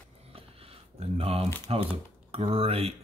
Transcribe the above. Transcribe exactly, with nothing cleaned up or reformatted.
The naan, that was a great.